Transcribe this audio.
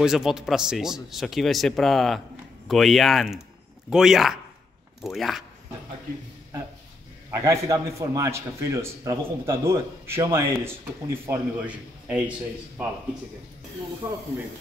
Depois eu volto pra 6. Isso aqui vai ser pra Goiânia. Goiá! Goiá! Aqui. HFW Informática, filhos. Travou o computador? Chama eles. Tô com uniforme hoje. É isso, é isso. Fala, o que você quer? Não, não fala comigo.